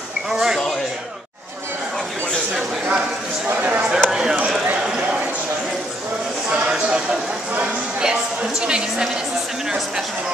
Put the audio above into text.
All right. Is there a seminar special? Yes, 297 is the seminar special.